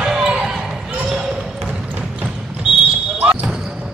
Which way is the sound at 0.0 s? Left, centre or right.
Centre.